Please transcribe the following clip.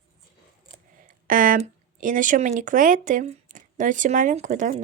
І на що мені клеїти? На цю маленьку, да?